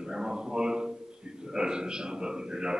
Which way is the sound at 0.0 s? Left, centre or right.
Centre.